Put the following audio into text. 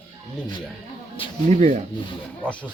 Libya. Libya. Libya অসুস্থ।